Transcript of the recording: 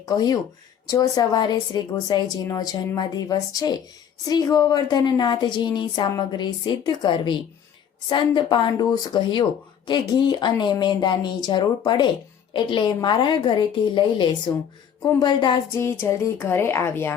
કહ્યું, જો સવારે શ્રી ગુસાઈજીનો જન્મદિવસ છે, શ્રી ગોવર્ધનનાથજીની સામગ્રી સિદ્ધ કરવી. સંત પાંડુ કહ્યું કે ઘી અને મેંદાની જરૂર પડે એટલે મારા ઘરેથી લઈ લેશું. કુંભલદાસજી જલ્દી ઘરે આવ્યા.